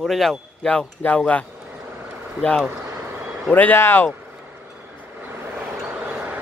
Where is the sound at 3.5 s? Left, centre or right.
Left.